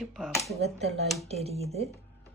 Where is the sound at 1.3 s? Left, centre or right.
Right.